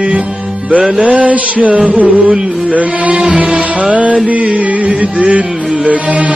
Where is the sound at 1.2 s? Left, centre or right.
Right.